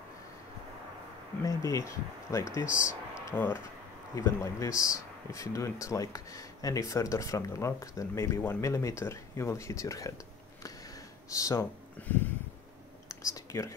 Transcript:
Maybe like this, or even like this. If you do it like any further from the lock than maybe 1 millimeter, you will hit your head. So stick your